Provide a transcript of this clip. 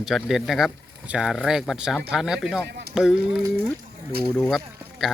จอดเด็ดนะครับชาแรกบัตร3,000ครับพี่น้องปื๊ดดูดูครับ